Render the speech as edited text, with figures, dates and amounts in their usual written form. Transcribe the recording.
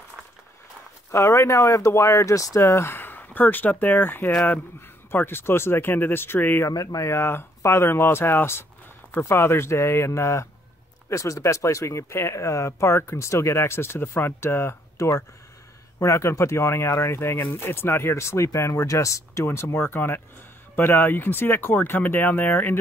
Right now I have the wire just perched up there. Yeah, I'm parked as close as I can to this tree. I'm at my father-in-law's house for Father's Day, and this was the best place we can park and still get access to the front door. We're not going to put the awning out or anything, and it's not here to sleep in. We're just doing some work on it. But you can see that cord coming down there into